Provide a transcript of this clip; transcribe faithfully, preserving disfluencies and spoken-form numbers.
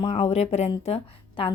मग आवरेपर्यंत तांदूळ.